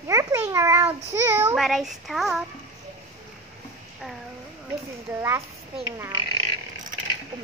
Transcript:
You're playing around too. But I stopped. Oh. This is the last thing now.